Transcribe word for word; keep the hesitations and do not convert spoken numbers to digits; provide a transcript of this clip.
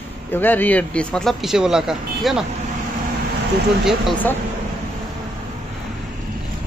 ये हो गया रियर डिस्क, मतलब पीछे वाला का, ठीक है ना। टू ट्वेंटी है पल्सर।